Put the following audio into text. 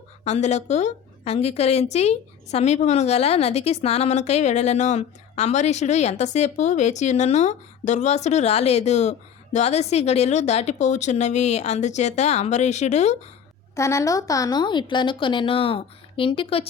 అందులకు అంగీకరించి సమీపమును గల నదికి స్నానమునకై వెడలెను. అంబరీషుడు ఎంతసేపు వేచియున్నను దుర్వాసుడు రాలేదు. ద్వాదశి గడియలు దాటిపోవుచున్నవి. అందుచేత అంబరీషుడు తనలో తాను ఇట్లనుకొనెను: ఇంటికొచ్చి.